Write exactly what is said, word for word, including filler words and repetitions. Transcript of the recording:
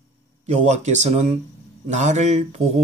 여호와께서는 나를 보호.